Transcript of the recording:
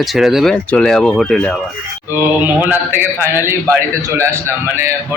ছেড়ে দেবে, চলে যাবো হোটেলে আবার। তো মোহনাথ থেকে ফাইনালি বাড়িতে চলে আসলাম, মানে।